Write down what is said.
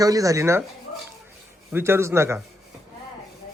झाली ना, विचारूच नका.